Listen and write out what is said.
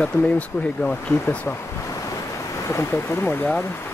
Já tomei um escorregão aqui, pessoal. Tô com o pé todo molhado.